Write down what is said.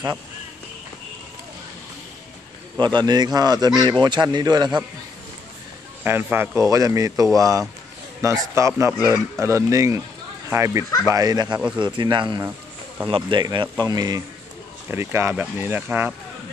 ครับ ก็ตอนนี้ก็จะมีโปรโมชั่นนี้ด้วยนะครับ แอนฟาโกก็จะมีตัว non stop นะ learning hybrid bike นะครับ ก็คือที่นั่งนะสำหรับเด็กนะครับต้องมี กติกาแบบนี้นะครับ